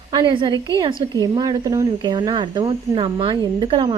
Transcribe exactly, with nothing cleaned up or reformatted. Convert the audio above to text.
అనేసరికి అసలు ఏం మాట్లాడుతున్నావు, నీకేమన్నా అర్థమవుతుందా అమ్మా, ఎందుకు అలా?